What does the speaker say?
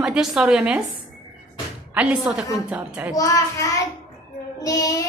قديش صاروا يا مس؟ علي صوتك وانت بتعد. 1 2.